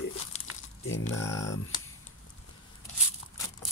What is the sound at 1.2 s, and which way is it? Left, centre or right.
Speech, centre.